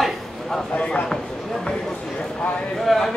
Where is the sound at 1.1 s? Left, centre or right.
Centre.